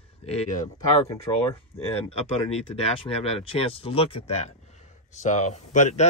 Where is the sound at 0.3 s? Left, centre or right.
Left.